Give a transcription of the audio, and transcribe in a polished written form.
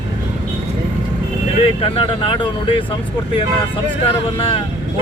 ಇಡೀ ಕನ್ನಡ ನಾಡು, ನುಡಿ, ಸಂಸ್ಕೃತಿಯನ್ನ, ಸಂಸ್ಕಾರವನ್ನ.